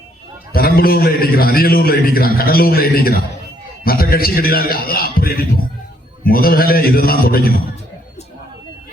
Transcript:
பெரம்பலூர்ல இடிக்கிறான், அரியலூர்ல இடிக்கிறான், கடலூர்ல இடிக்கிறான். மற்ற கட்சி கட்டிலாம் இருக்கு, அதெல்லாம் அப்புறம் இடிப்போம். முதல் வேலையை இதெல்லாம் துடைக்கணும்.